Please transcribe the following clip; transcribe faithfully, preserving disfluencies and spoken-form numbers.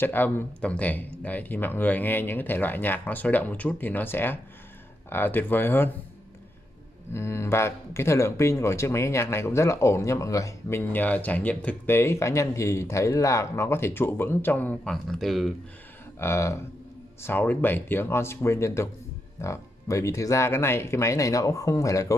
Chất âm tổng thể đấy, thì mọi người nghe những cái thể loại nhạc nó sôi động một chút thì nó sẽ uh, tuyệt vời hơn. Và cái thời lượng pin của chiếc máy nghe nhạc này cũng rất là ổn nha mọi người. Mình uh, trải nghiệm thực tế cá nhân thì thấy là nó có thể trụ vững trong khoảng từ uh, sáu đến bảy tiếng on screen liên tục đó. Bởi vì thực ra cái này cái máy này nó cũng không phải là cấu.